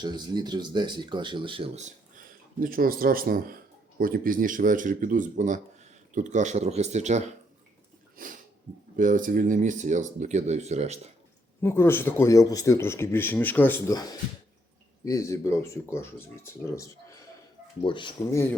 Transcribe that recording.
Ще з літрів з 10 каші лишилося. Нічого страшного, потім пізніше ввечері піду, вона тут каша трохи стече. Появиться вільне місце, я докидаю все решта. Ну, коротше, тако, я опустив трошки більше мішка сюди і зібрав всю кашу звідси. Зараз бочечку мию.